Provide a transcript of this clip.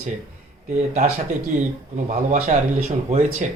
তে তার সাথে কি কোনো ভালোবাসা রিলেশন হয়েছে?